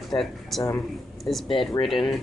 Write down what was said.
that is bedridden.